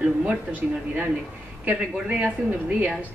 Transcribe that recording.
Los muertos inolvidables, que recordé hace unos días.